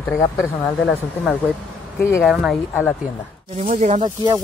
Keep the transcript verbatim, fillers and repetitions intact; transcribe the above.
Entrega personal de las últimas web que llegaron ahí a la tienda. Venimos llegando aquí a